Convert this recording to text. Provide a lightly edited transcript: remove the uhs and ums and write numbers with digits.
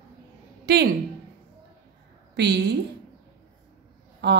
Tin. P.